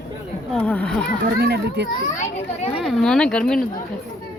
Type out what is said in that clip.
ગરમીને લીધે. મને ગરમીનું દુખે.